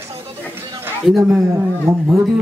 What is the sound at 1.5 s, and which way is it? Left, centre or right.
Speech, right.